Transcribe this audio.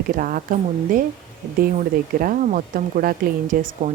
రాకముందే దేవుడి దగ్గర మొత్తం కూడా క్లీన్ చేసుకొని.